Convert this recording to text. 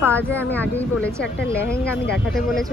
পাওয়া যায় আমি আগেই বলেছি। একটা লেহেঙ্গা আমি দেখাতে বলেছি।